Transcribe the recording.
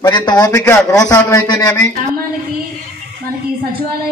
మరి ఇంత ఓపికగా గృహ సాధన అయితేనేమి గ్రామానికి మనకి సచివాలయం.